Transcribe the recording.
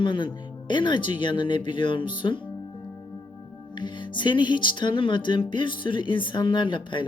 En acı yanı ne biliyor musun? Seni hiç tanımadığın bir sürü insanlarla paylaşmak.